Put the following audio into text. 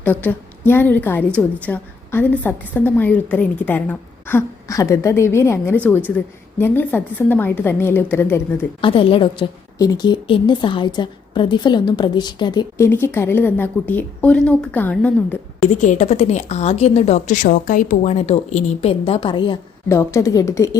Doctor, ഞാനൊരു കാര്യം ചോദിച്ചാൽ അതിന് സത്യസന്ധമായൊരു ഉത്തരം എനിക്ക് തരണം. അതെന്താ ദേവിയനെ അങ്ങനെ ചോദിച്ചത്? ഞങ്ങൾ സത്യസന്ധമായിട്ട് തന്നെയല്ലേ ഉത്തരം തരുന്നത്. അതല്ല ഡോക്ടർ, എനിക്ക് എന്നെ സഹായിച്ച പ്രതിഫലമൊന്നും പ്രതീക്ഷിക്കാതെ എനിക്ക് കരൾ തന്ന ആ കുട്ടിയെ ഒരു നോക്ക് കാണണമെന്നുണ്ട്. ഇത് കേട്ടപ്പോ തന്നെ ആകെ ഒന്ന് ഡോക്ടർ ഷോക്കായി പോവാണ് കേട്ടോ. ഇനിയിപ്പോ എന്താ പറയാ? ഡോക്ടർ അത് കേട്ടിട്ട്